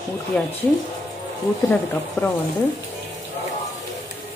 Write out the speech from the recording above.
ஊற்றியாச்சு. ஊற்றுனதுக்கப்புறம் வந்து.